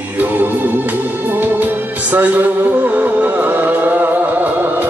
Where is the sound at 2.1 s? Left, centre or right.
Right.